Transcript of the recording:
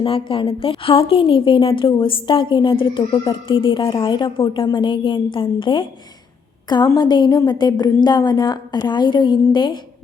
ಚೆನ್ನಾಗಿ ಕಾಣುತ್ತೆ. ಹಾಗೆ ನೀವೇನಾದರೂ ಹೊಸ್ದಾಗಿ ಏನಾದರೂ ತೊಗೊಬರ್ತಿದ್ದೀರಾ ರಾಯರ ಫೋಟೋ ಮನೆಗೆ ಅಂತಂದರೆ, ಕಾಮಧೇನು ಮತ್ತು ಬೃಂದಾವನ ರಾಯರು ಹಿಂದೆ.